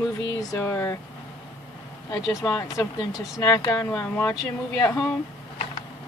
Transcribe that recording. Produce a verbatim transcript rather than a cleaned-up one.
Movies, or I just want something to snack on while I'm watching a movie at home.